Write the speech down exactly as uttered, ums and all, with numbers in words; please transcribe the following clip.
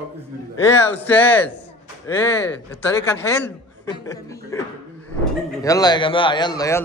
إيه يا أستاذ؟ إيه الطريق كان حلو؟ يلا يا جماعة، يلا يلا.